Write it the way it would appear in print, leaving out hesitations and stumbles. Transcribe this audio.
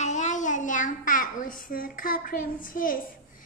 还要有250克 cream cheese。